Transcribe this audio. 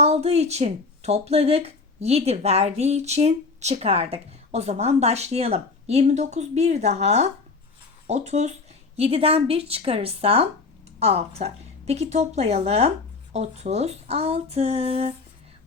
Aldığı için topladık. 7 verdiği için çıkardık. O zaman başlayalım. 29 bir daha 30. 7'den 1 çıkarırsam 6. Peki toplayalım. 36.